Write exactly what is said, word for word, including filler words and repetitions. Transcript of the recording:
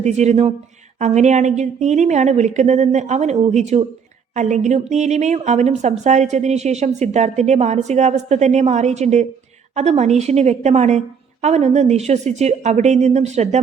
ശ്രദ്ധിച്ചിരുന്നു. അങ്ങനെയാണെങ്കിൽ നീലിമയാണ് വിളിക്കുന്നതെന്ന് അവൻ ഊഹിച്ചു. അല്ലെങ്കിലും നീലിമയും അവനും സംസാരിച്ചതിനു ശേഷം സിദ്ധാർത്ഥിന്റെ മാനസികാവസ്ഥ തന്നെ മാറിയിട്ടുണ്ട്. അത് മനീഷിന് വ്യക്തമാണ്. അവനൊന്ന് നിശ്വസിച്ച് അവിടെ നിന്നും ശ്രദ്ധ.